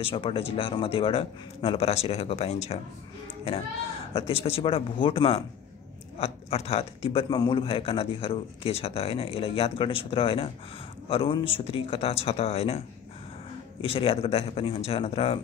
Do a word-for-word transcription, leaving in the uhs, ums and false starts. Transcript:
प्रदेशमा पर्ने जिल्लाहरूमध्येबाट नवलपरासी रहेको पाइन्छ हैन। र त्यसपछिबाट भोटमा अर्थात् तिब्बतमा मूल भएका नदीहरू के छ त हैन, यसलाई याद गर्ने सूत्र हैन, अरुण सूत्री कता छ त हैन, यसरी याद गर्दाखेरि पनि हुन्छ, नत्र।